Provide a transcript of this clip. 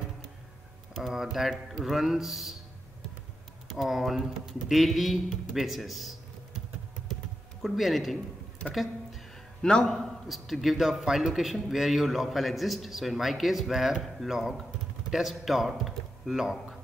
That runs on daily basis. Could be anything. Okay, now to give the file location where your log file exists. So in my case, var log test.log.